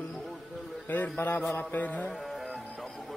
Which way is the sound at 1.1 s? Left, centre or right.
Left.